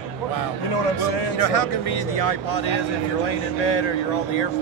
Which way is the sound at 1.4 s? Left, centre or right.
Left.